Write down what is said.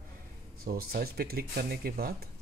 सो search पे click करने के बाद।